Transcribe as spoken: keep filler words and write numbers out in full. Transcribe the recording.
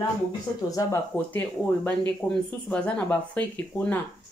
Biso toza bakote oyo, bandeko mosusu baza na baAfrike kuna.